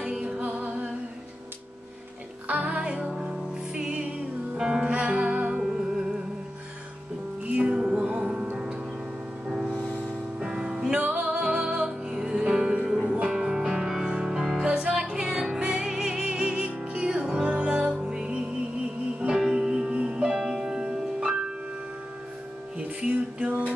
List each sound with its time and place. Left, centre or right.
0.0 s music: centre
0.4 s music: right
2.4 s music: right
3.0 s music: centre
5.6 s music: centre
7.4 s music: right
9.5 s music: centre
11.0 s music: right
13.4 s music: centre
22.8 s music: right